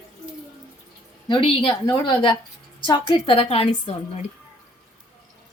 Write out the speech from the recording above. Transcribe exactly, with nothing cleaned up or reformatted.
ನೋಡಿ, ಈಗ ನೋಡುವಾಗ ಚಾಕ್ಲೇಟ್ ತರ ಕಾಣಿಸ್ತಾ ಉಂಟು ನೋಡಿ.